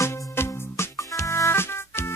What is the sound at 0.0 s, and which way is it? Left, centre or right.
Music, left.